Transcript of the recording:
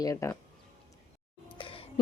കേട്ടോ.